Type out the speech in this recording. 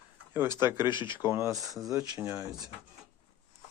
І ось так кришечка у нас зачиняється.